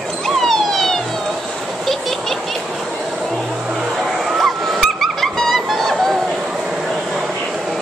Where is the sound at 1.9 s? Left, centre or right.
Centre.